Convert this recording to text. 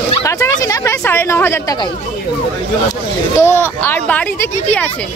কাছাকাছি না, প্রায় 9,500 টাকাই। তো আর বাড়িতে কি কি আছে?